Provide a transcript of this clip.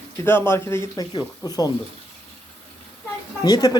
Bir daha markete gitmek yok. Bu sondu. Niye tepe